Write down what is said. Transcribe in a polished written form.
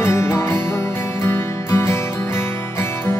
Woman.